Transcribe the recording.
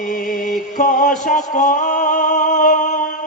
সকল।